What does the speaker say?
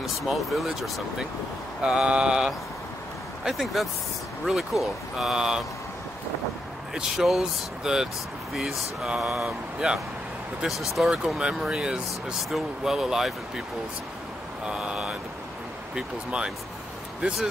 A small village or something. I think that's really cool. It shows that that this historical memory is still well alive in people's minds. This